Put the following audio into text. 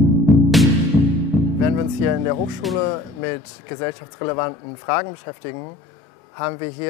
Wenn wir uns hier in der Hochschule mit gesellschaftsrelevanten Fragen beschäftigen, haben wir hier